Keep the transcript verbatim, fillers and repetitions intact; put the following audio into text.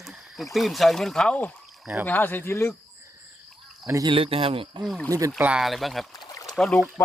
ตื้นๆใส่เหมือนเขา ครับ ไปหาใส่ที่ลึก อันนี้ที่ลึกนะครับนี่ อืม นี่เป็นปลาอะไรบ้างครับ ปลาดุก